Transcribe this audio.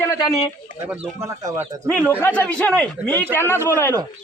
केलं त्यांनी. नाही, पण लोकांना काय वाटायचं? मी लोकांचा विषय नाही, मी त्यांनाच बोलायलो.